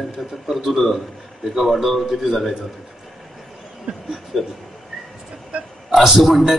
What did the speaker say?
ते आता फार जुनं झालं. एका भांडवलावर किती जगायचं आता? असं म्हणताय.